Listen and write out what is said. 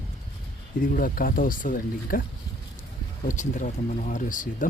ఇది కూడా ఖాతా వస్తుందండి. ఇంకా వచ్చిన తర్వాత మనం హార్వెస్ట్ చేద్దాం.